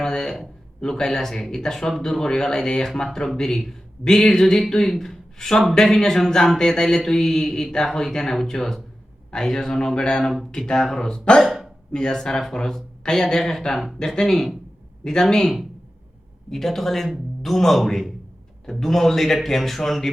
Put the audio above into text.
মাঝে লুকাইল আছে, ইতা সব দূর করি ফালাই দেয় একমাত্র বিড়ি। বিড়ির যদি তুই সব ডেফিনেশন জানতে, তাইলে তুই ইতা কইতে না, বুঝছস? আইছস অনো বেটা, অনো কিতা করস? হেই! মিজাজ খারাপ করস। খাইয়া দেখ একটা, দেখতে নি? দিতাম নি? ইটা তো খালি দুমা উড়ে। তা দুমা উড়লে ইটা টেনশন।